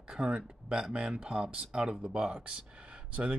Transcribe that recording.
Current Batman Pops out of the box. So I think